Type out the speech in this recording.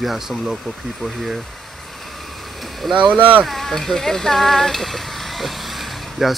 You have some local people here. Hola, hola. You have